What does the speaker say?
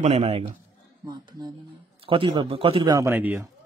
बनाइमागेको? कति रुपियाँमा बनाइदियो?